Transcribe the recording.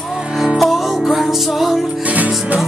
Old grandson.